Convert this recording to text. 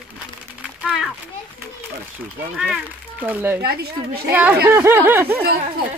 Oh, dat is zo zwaar, zeg. Wel leuk. Ja, die stoel is heel. Ja.